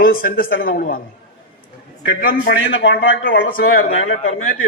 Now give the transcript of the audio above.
60 saint സ്ഥലം നമ്മൾ വാങ്ങി. കെട്ടിടം പണിയുന്ന കോൺട്രാക്ടർ വളരെ സ്ലോ ആയിരുന്നു. അയാളെ ടെർമിനേറ്റ്.